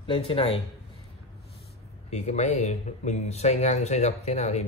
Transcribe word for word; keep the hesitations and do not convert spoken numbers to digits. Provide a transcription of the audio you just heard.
Lên trên này thì cái máy này mình xoay ngang xoay dọc thế nào thì.